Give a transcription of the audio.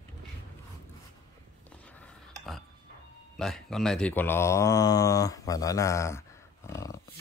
Đây, con này thì của nó phải nói là.